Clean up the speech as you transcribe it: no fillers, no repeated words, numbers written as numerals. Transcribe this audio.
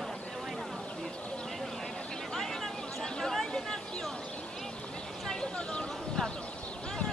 Hay una cosa, el caballo nació. ¿Me escucháis todos?